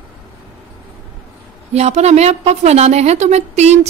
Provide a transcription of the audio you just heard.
यहाँ पर हमें अब पफ बनाने हैं, तो मैं 3